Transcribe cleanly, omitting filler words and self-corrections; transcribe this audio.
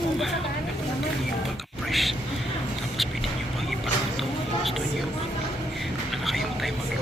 Mapanatili yung pagka-fresh. Tapos pwede nyo pang ipaluto kung gusto nyo pag wala na kayong time.